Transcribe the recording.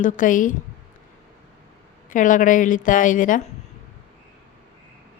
ಒಂದು ಕೈ ಕೆಳಗಡೆ ಇಳಿತಾ ಇದ್ದೀರಾ.